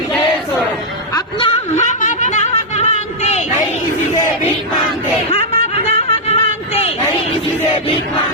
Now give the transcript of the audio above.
हम अपना हक मांगते, नहीं किसी से भीख मांगते। हम अपना हक मांगते, नहीं किसी से भीख।